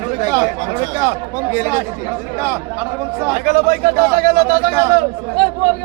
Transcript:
18 টাকা, 50, 18 টাকা, 18 50। গেল বাইকার, তাজা গেল, তাজা গেল।